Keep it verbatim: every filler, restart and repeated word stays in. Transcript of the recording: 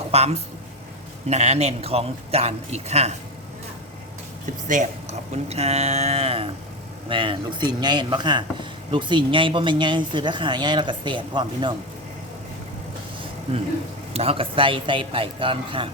ความ หนาแน่นของจานอีกค่ะ แซ่บๆขอบคุณค่ะ น่ะลูกศิลใหญ่เห็นบ่ค่ะ ลูกศิลใหญ่บ่แม่นใหญ่ซื้อราคาใหญ่แล้วก็แซ่บพร้อมพี่น้อง อืมแล้วก็ใส่ใส่ไปก่อนค่ะ